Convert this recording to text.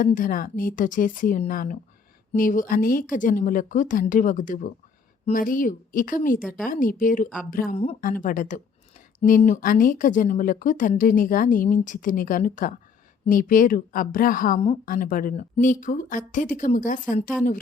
నిబంధన నీతో చేసి ఉన్నాను. నీవు అనేక జనములకు తండ్రివగుదువు. మరియు ఇక మీదట నీ పేరు అబ్రాము అనబడదు. నిన్ను అనేక జనములకు తండ్రినిగా నియమించితిని గనుక నీ పేరు అబ్రాహాము అనబడును. నీకు అత్యధికముగా సంతాన.